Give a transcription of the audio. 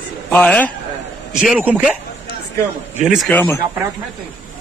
Ah, é? É. Gelo como que é? Escama. Gelo escama. Na praia é o que mais tem.